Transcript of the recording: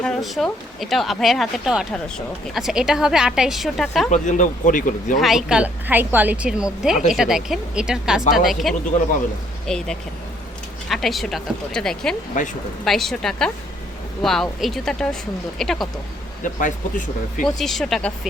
1800, এটাও ভাইয়ের হাতেরটাও 1800। ওকে, আচ্ছা, এটা হবে 2800 টাকা। করে করে হাই কোয়ালিটির মধ্যে। এটা দেখেন, এটার কাজটা দেখেন, কোনো দোকানে পাবে না। এই দেখেন 2800 টাকা করে। এটা দেখেন 2200 টাকা। 2200 টাকা। ওয়াও, এই জুতাটাও সুন্দর। এটা কত? এটা প্রাইস 2500 টাকা। 2500 টাকা।